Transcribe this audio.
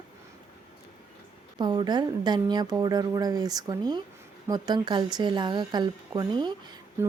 Powder, ధనియా powder కూడా వేసుకొని మొత్తం కలిసేలాగా కలుపుకొని.